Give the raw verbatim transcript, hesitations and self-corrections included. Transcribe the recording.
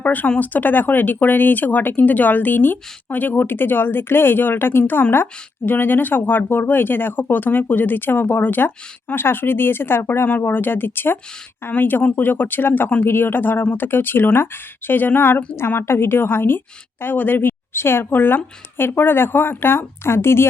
তারপরে সমস্তটা দেখো রেডি করে নিয়েছি। ঘটে কিন্তু জল দিইনি, ওই যে ঘটিতে জল দেখলে এই জলটা কিন্তু আমরা জনে জনে সব ঘট ভরবো। এই যে দেখো প্রথমে পুজো দিচ্ছে আমার বড় যা, আমার শাশুড়ি দিয়েছে, তারপরে আমার বড় যা দিচ্ছে। আমি যখন পুজো করছিলাম তখন ভিডিওটা ধরার মতো কেউ ছিল না, সেই জন্য আর আমারটা ভিডিও হয়নি, তাই ওদের শেয়ার করলাম। এরপরে দেখো একটা দিদি।